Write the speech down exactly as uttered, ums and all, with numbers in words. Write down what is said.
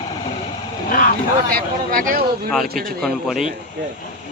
আর কিছুক্ষণ পরেই।